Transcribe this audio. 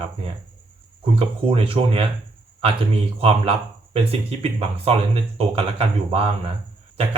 เนี่ย คุณกับคู่ในช่วงนี้อาจจะมีความลับเป็นสิ่งที่ปิดบังซ่อนเร้นในตัวกันและกันอยู่บ้างนะจาก